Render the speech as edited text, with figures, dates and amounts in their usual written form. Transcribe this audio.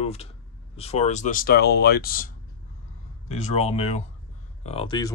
As far as this style of lights, these are all new. These